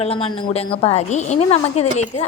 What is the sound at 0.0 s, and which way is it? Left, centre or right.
A woman's voice, left.